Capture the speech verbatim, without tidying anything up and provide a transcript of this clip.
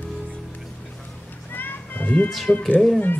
Wird's schon gehen.